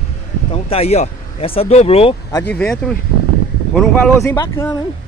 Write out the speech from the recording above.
Então tá aí, ó. Essa Doblô Adventure por um valorzinho bacana, hein?